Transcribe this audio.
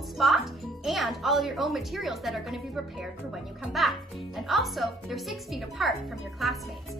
Spot and all of your own materials that are going to be prepared for when you come back. And also, they're 6 feet apart from your classmates.